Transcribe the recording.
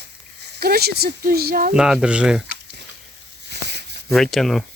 Коротше, це тузян. На, держи. Витягнув.